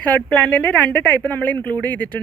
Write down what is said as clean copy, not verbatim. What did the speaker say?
Heart പ്ലാന്റിന്റെ രണ്ട് type നമ്മൾ ഇൻക്ലൂഡ് ചെയ്തിട്ടുണ്ട്.